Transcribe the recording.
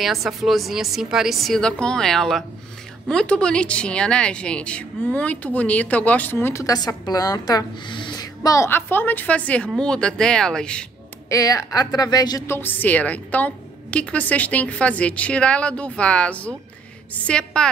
Essa florzinha assim parecida com ela. Muito bonitinha, né, gente? Muito bonita, eu gosto muito dessa planta. Bom, a forma de fazer muda delas é através de touceira. Então, o que que vocês têm que fazer? Tirar ela do vaso, separar.